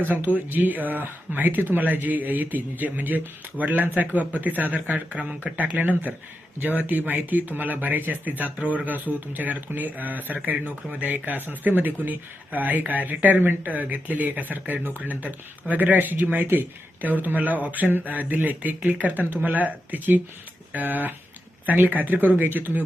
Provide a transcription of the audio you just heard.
सांगतो, जी माहिती तुम्हाला जी येते, जे म्हणजे वडिलांचा किंवा पतीचा आधार कार्ड क्रमांक टाकल्यानंतर जेव्हा ती माहिती तुम्हाला भरायची असते, जात प्रवर्ग असो, तुमच्या घरात कुणी सरकारी नोकरीमध्ये आहे का, संस्थेमध्ये कुणी आहे का, रिटायरमेंट घेतलेली आहे का सरकारी नोकरीनंतर वगैरे, अशी जी माहिती आहे त्यावर तुम्हाला ऑप्शन दिले, ते क्लिक करताना तुम्हाला त्याची चांगली खात्री करून घ्यायची तुम्ही.